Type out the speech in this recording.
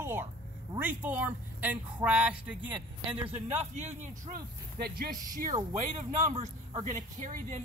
Reformed and crashed again. And there's enough Union troops that just sheer weight of numbers are going to carry them.